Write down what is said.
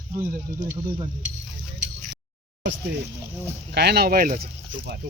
दोन्ही. नमस्ते. काय नाव बैलाचं?